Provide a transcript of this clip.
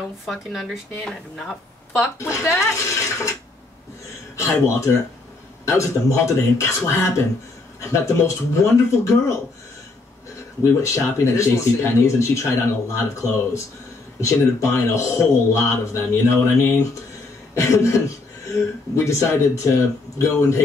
Don't fucking understand. I do not fuck with that. Hi, Walter. I was at the mall today, and guess what happened? I met the most wonderful girl. We went shopping at JCPenney's, and she tried on a lot of clothes. And she ended up buying a whole lot of them, you know what I mean? And then we decided to go and take